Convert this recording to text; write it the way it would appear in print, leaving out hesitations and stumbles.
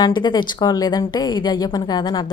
ఇలాంటిదే తెచ్చుకోవాలి, లేదంటే ఇది అయ్యే పని కాదని అర్థం.